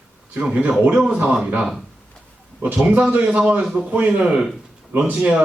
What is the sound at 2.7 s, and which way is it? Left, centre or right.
Speech, right.